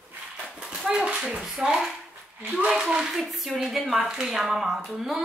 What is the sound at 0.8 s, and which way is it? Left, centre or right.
A woman's voice, centre.